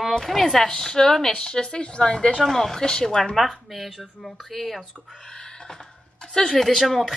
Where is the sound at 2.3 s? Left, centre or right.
Centre.